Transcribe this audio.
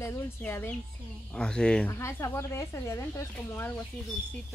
De dulce adentro. Ah, sí. Ajá, el sabor de ese de adentro es como algo así dulcito.